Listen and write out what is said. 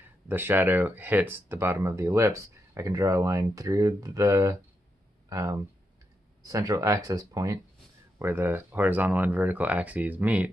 The shadow hits the bottom of the ellipse. I can draw a line through the central axis point where the horizontal and vertical axes meet.